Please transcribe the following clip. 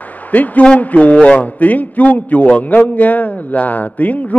Tiếng chuông chùa, tiếng chuông chùa ngân nga là tiếng ru.